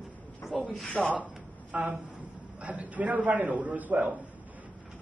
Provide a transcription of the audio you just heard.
Before we start, do we know the running order as well?